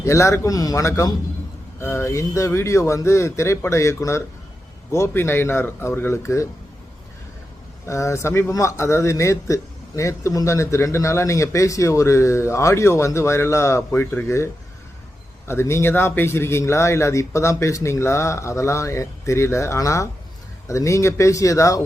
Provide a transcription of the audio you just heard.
எல்லாருக்கும் வணக்கம். இந்த வீடியோ வந்து திரைப்பட இயக்குனர் கோபி நயினார் அவர்களுக்கு. சமீபமாக, அதாவது நேற்று முந்தா நேற்று 2 நாளாக நீங்கள் பேசிய ஒரு ஆடியோ வந்து வைரலாக போயிட்டுருக்கு. அது நீங்கள் தான் பேசியிருக்கீங்களா இல்லை அது இப்போ தான் பேசுனீங்களா அதெல்லாம் தெரியல. ஆனால் அது நீங்கள் பேசியதா?